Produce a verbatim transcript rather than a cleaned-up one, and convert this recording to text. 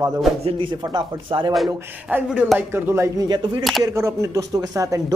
दो गाइस जल्दी से फटाफट सारे भाई लोग। And video like कर दो, लाइक नहीं किया तो वीडियो शेयर करो अपने दोस्तों के साथ। एंड।